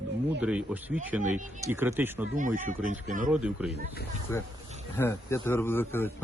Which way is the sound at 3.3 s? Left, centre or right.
Centre.